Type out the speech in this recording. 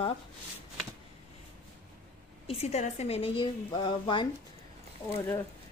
आप। इसी तरह से मैंने ये 1 और।